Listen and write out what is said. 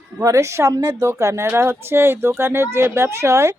ঘরের সামনে দোকান। এরা হচ্ছে এই দোকানে যে ব্যবসা হয়।